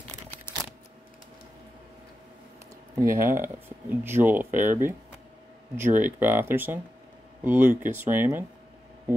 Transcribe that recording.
We have Joel Farabee, Drake Batherson, Lucas Raymond,